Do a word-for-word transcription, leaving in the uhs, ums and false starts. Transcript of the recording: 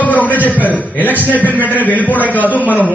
ఒకటే చెప్పారు, ఎలక్షన్ అయిపోయిన వెంటనే వెళ్ళిపోవడం కాదు, మనం.